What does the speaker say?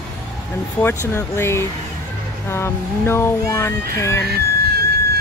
Unfortunately, no one can.